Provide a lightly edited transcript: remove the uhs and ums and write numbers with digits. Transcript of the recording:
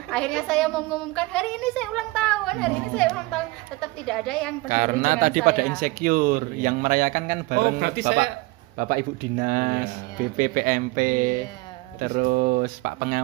Akhirnya saya mengumumkan hari ini saya ulang tahun, hari ini saya ulang tahun, tetap tidak ada yang peduli dengan Karena tadi pada saya. Insecure, yang merayakan kan bareng berarti Bapak Ibu Dinas, BPPMP, terus Pak Pengawas.